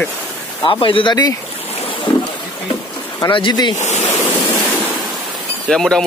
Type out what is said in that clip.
Apa itu tadi? Anak GT. Ya mudah-mudahan.